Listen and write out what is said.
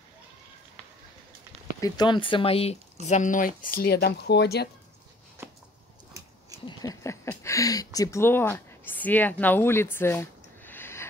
Питомцы мои за мной следом ходят. Тепло, все на улице.